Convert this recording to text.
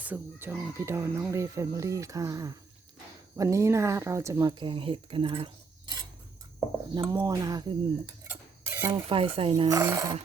สู่ช่องพี่ดอนน้องเรแฟมิลี่ค่ะ วันนี้นะคะเราจะมาแกงเห็ดกันนะคะ น้ำหม้อนะคะขึ้น ตั้งไฟใส่น้ำนะคะ